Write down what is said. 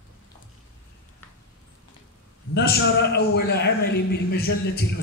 نشر أول عمل بالمجلة.